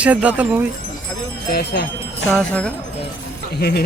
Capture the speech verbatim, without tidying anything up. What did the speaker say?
शेत दाताल भाऊ? सहा सहा का?